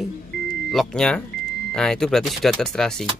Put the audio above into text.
Locknya. Nah, itu berarti sudah terregistrasi.